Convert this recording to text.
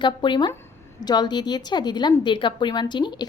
Cup পরিমাণ জল দিয়ে দিয়েছি আর দিয়ে দিলাম 1.5 কাপ পরিমাণ চিনি।